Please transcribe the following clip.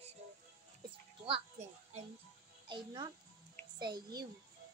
It's blocked there, and I not say you.